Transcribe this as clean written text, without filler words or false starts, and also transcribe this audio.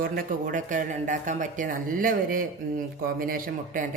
ചോറിന്റെ ഒക്കെ കൂടെ ഒക്കെ ഉണ്ടാക്കാൻ പറ്റിയ നല്ല ഒരു കോമ്പിനേഷൻ മുട്ടയുണ്ട്.